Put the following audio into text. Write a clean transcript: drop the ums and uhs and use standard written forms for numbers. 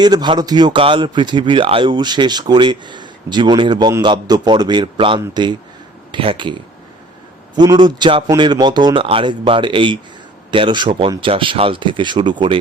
এর ভারতীয় কাল পৃথিবীর আয়ু শেষ করে জীবনের বঙ্গাব্দ পর্বের প্রান্তে ঠেকে। পুনরুজ্জাপনের মতন আরেকবার এই 1350 সাল থেকে শুরু করে।